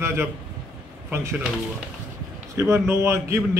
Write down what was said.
जब फंक्शनल हुआ। उसके बाद Nova give.